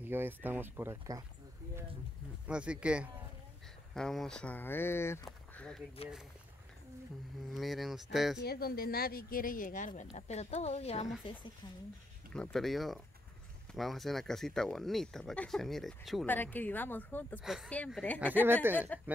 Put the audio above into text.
Y hoy estamos por acá. Así que vamos a ver. Miren ustedes. Aquí es donde nadie quiere llegar, ¿verdad? Pero todos llevamos ese camino. No, pero yo... Vamos a hacer una casita bonita para que se mire chulo. Para que vivamos juntos por siempre. Así meten.